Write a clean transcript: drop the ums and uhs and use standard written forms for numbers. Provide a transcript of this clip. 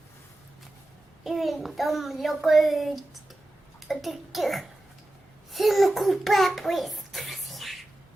І він там лякає таких свинку Пепу із друзья.